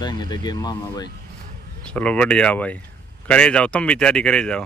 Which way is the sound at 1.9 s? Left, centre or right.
Centre.